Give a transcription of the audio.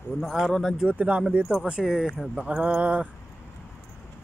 Unang araw ng duty namin dito kasi baka.